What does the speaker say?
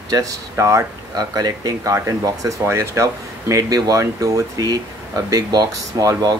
Just start collecting carton boxes for your stuff. Maybe 1, 2, 3, a big box, small box.